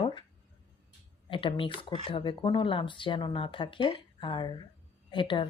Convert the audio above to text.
এটা মিক্স করতে হবে, কোনো লাম্পস যেন না থাকে। আর এটার